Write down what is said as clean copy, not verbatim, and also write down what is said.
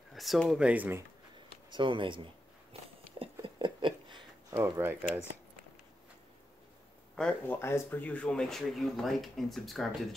So amaze me. So amaze me. All right, guys. All right, well, as per usual, make sure you like and subscribe to the